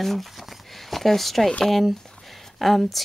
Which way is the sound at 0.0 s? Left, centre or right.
Centre.